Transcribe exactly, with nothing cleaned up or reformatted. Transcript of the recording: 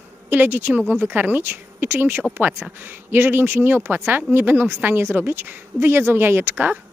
Ile dzieci mogą wykarmić i czy im się opłaca. Jeżeli im się nie opłaca, nie będą w stanie zrobić, wyjedzą jajeczka.